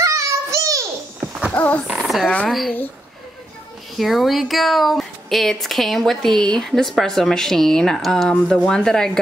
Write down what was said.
Coffee! Oh, so here we go. It came with the Nespresso machine. The one that I